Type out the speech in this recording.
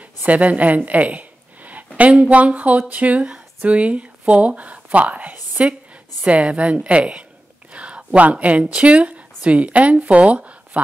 7 and 8. And 1 hold 2, 3, 4, 5, 6, 7, 8. 1 and 2, 3 and 4, 5.